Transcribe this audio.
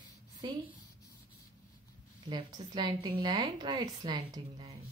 See, left slanting line, right slanting line.